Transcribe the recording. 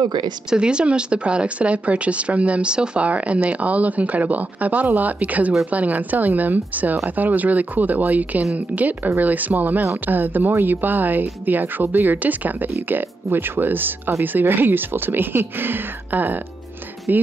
Vograce. So these are most of the products that I've purchased from them so far, and they all look incredible. I bought a lot because we're planning on selling them, so I thought it was really cool that while you can get a really small amount, the more you buy, the actual bigger discount that you get, which was obviously very useful to me.